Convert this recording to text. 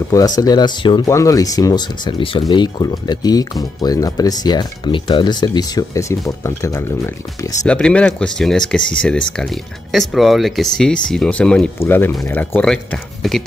De aceleración cuando le hicimos el servicio al vehículo y, como pueden apreciar, a mitad del servicio es importante darle una limpieza. La primera cuestión es que si se descalibra. Es probable que sí, si no se manipula de manera correcta. Aquí.